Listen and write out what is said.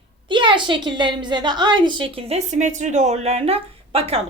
Diğer şekillerimize de aynı şekilde simetri doğrularına bakalım.